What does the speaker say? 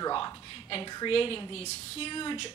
Rock and creating these huge